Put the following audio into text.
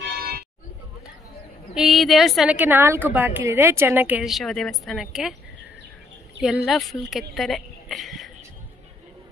ಈ ದೇವಸ್ಥಾನಕ್ಕೆ 4 ಬಾಗಿಲಿದೆ. ಚೆನ್ನಕೇಶವ ದೇವಸ್ಥಾನಕ್ಕೆ ಎಲ್ಲ ಫುಲ್ ಕೆತ್ತನೆ.